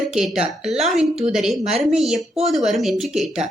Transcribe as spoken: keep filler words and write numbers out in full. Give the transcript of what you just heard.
கேட்டார், அல்லாஹ்வின் தூதரே, மறுமை எப்போது வரும் என்று கேட்டார்.